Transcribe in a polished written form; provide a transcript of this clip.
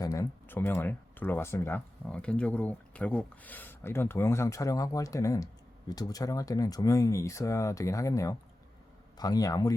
되는 조명을 둘러봤습니다. 개인적으로 결국 이런 동영상 촬영하고 할 때는, 유튜브 촬영할 때는 조명이 있어야 되긴 하겠네요. 방이 아무리